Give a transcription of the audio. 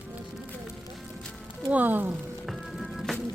와.